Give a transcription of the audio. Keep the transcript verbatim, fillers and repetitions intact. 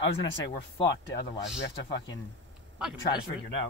I was gonna say we're fucked otherwise. We have to fucking try to figure it out.